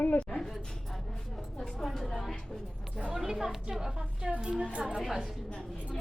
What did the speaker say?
Only first.